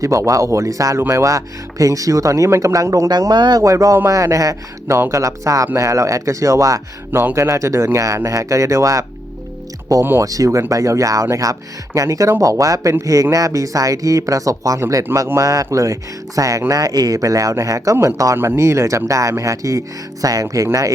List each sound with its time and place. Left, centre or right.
0.0 s speech: right
3.1 s speech: right
3.6 s speech: right
10.2 s speech: right